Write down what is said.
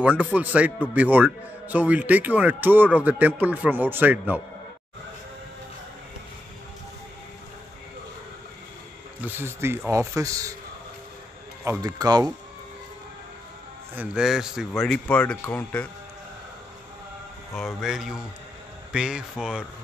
Wonderful sight to behold. So we'll take you on a tour of the temple from outside now. This is the office of the cow, and there's the Vazhipadu counter where you pay for